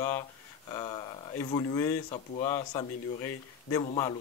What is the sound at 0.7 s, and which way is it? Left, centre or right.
Speech, centre.